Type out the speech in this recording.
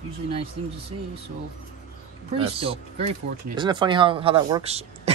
Usually nice things to see, so pretty stoked. Very fortunate. Isn't it funny how that works?